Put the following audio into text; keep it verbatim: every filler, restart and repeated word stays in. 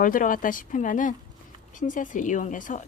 덜 들어갔다 싶으면은 핀셋을 이용해서.